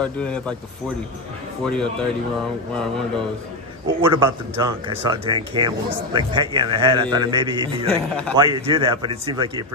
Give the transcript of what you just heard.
Doing it at like the 40 or 30, round one of those. What about the dunk? I saw Dan Campbell's like pat you on the head. I thought maybe he'd be like, why you do that? But it seemed like he